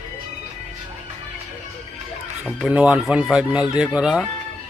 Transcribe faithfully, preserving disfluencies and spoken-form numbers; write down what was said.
সম্পূর্ণ one point five মাল দিয়ে করা।